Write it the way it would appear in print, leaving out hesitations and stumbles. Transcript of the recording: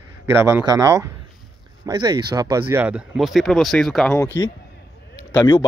Gravar no canal. Mas é isso, rapaziada. Mostrei pra vocês o carrão aqui. Tá mil.